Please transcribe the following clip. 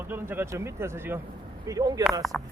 돌들은 제가 저 밑에서 지금 미리 옮겨놨습니다.